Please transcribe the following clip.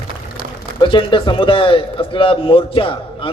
प्रचंड समुदाय असलेला मोर्चा.